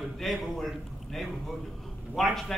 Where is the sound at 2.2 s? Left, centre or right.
Centre.